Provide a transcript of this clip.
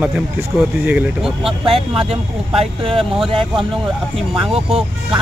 माध्यम किसको दीजिएगा लेटर? उपायुक्त माध्यम, उपायुक्त महोदय को हम लोग अपनी मांगों को।